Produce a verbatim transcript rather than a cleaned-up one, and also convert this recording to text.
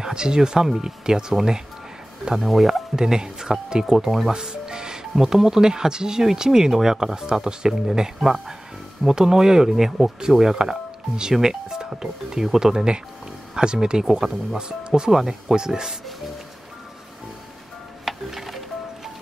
はちじゅうさんミリってやつをね、種親でね、使っていこうと思います。もともとね、はちじゅういちミリの親からスタートしてるんでね、まあ、元の親よりね、大きい親からに周目スタートっていうことでね、始めていこうかと思います。オスはね、こいつです。